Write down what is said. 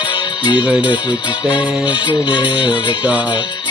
Even if we're just dancing in the dark.